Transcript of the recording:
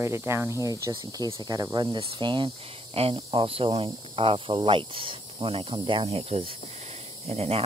Down here just in case I gotta run this fan, and also for lights when I come down here, because in an hour.